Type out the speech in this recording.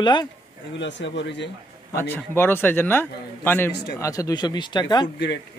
এগুলো আছে আবার ওই যে আচ্ছা, বড় সাইজের না পানির? আচ্ছা, 220 টাকা। Food grade.